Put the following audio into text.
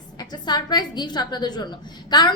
একটা surprise gift আপনাদের জন্য, কারণ।